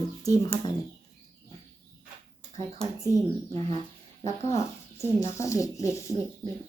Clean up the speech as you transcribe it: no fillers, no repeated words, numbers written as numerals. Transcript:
จิ้มเข้าไปเลย ค่อยๆจิ้มนะคะ แล้วก็จิ้มแล้วก็บิดบิดบิดบิด